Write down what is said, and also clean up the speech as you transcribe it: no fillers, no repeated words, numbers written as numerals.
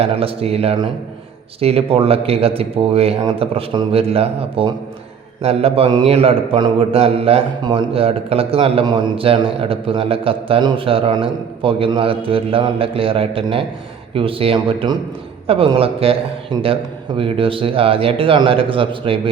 കനമുള്ള സ്റ്റീലാണ്. സ്റ്റീല് പൊള്ളൊക്കെ കത്തിപ്പോവേ അങ്ങനത്തെ പ്രശ്നമൊന്നും വരില്ല. അപ്പോൾ നല്ല ഭംഗിയുള്ള അടുപ്പാണ്. വീട്ടിൽ നല്ല അടുക്കളക്ക് നല്ല മൊഞ്ചാണ് അടുപ്പ്. നല്ല കത്താനും ഉഷാറാണ്. പുകയൊന്നും അകത്ത് വരില്ല. നല്ല ക്ലിയറായിട്ട് തന്നെ യൂസ് ചെയ്യാൻ പറ്റും. അപ്പോൾ നിങ്ങളൊക്കെ എന്റെ വീഡിയോസ് ആദ്യമായിട്ട് കാണുന്നവരൊക്കെ സബ്സ്ക്രൈബ്.